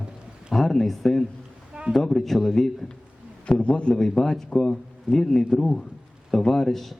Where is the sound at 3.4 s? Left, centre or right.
Left.